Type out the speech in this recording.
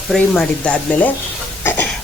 Fry ಮಾಡಿದ್ದಾದಮೇಲೆ.